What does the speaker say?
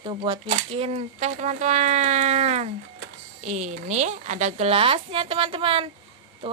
Tuh buat bikin teh teman-teman. Ini ada gelasnya teman-teman. Tuh.